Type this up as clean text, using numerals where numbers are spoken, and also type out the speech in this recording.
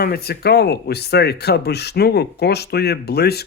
Саме цікаво, ось цей кабель шнуру коштує близько.